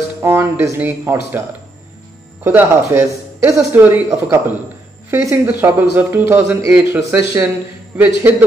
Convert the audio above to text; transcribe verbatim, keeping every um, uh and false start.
On Disney Hotstar. Khuda Haafiz is a story of a couple facing the troubles of two thousand eight recession, which hit the